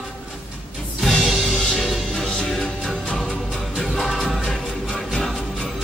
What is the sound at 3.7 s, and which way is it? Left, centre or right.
Music, centre.